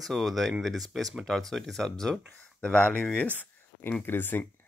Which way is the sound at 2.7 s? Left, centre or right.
Left.